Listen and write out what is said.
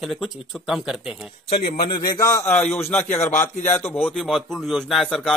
में कुछ इच्छुक कम करते हैं। चलिए, मनरेगा योजना की अगर बात की जाए तो बहुत ही महत्वपूर्ण योजना है सरकार।